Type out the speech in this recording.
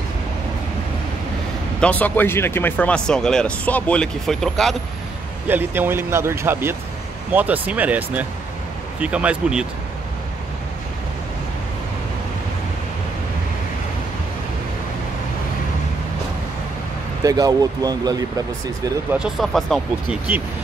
Então só corrigindo aqui uma informação, galera. Só a bolha que foi trocada e ali tem um eliminador de rabeta. Moto assim merece, né? Fica mais bonito. Vou pegar o outro ângulo ali para vocês verem do outro lado. Deixa eu só afastar um pouquinho aqui.